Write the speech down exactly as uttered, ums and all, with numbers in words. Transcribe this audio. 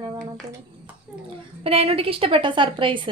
അപ്പൊ നൈനുട്ടിക്ക് ഇഷ്ടപ്പെട്ട സർപ്രൈസ്?